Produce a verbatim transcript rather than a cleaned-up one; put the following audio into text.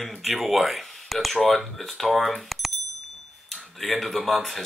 Giveaway. That's right, it's time. The end of the month has